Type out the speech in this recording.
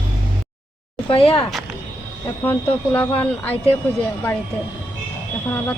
পাইয়া এখন তো পোলাপান আইতে খুঁজে বাড়িতে, এখন আবার।